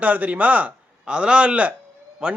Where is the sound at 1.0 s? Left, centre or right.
Right.